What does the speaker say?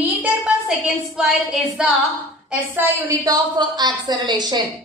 Meter per second square is the SI unit of acceleration.